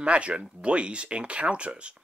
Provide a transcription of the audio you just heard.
Imagine these encounters.